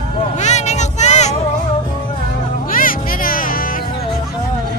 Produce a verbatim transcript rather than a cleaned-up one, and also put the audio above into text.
Ma, nengok, Pak. Ma, dadah.